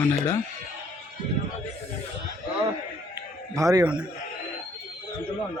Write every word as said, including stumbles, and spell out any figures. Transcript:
ఉన్నాయి ఈడ. భారీగా ఉన్నాయి.